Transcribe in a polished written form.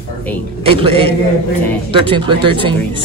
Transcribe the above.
8. 8 plus 8. 10. 13 plus 13.